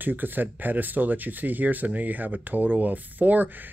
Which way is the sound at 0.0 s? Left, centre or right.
Right.